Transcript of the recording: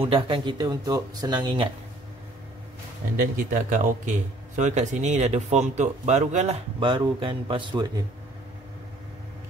Mudahkan kita untuk senang ingat. And then kita akan OK. So dekat sini dia ada form untuk barukan lah, barukan password dia.